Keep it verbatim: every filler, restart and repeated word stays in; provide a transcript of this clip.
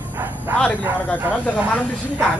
Nggak ada yang hargai, padahal jaga malam di sini kan.